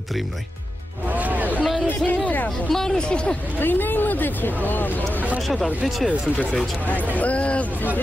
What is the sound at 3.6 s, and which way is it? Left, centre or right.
Speech, left.